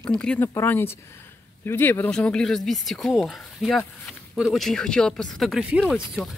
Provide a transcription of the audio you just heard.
Конкретно поранить людей, потому что могли разбить стекло. Я вот очень хотела посфотографировать все.